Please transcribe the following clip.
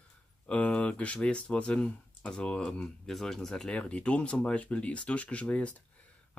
geschwest worden sind. Also, wie soll ich das erklären? Die Dom zum Beispiel, die ist durchgeschwest.